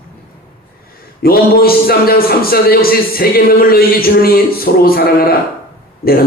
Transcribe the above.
요한복음 13장 34절 역시 새 계명을 너희에게 주느니 서로 사랑하라. 내가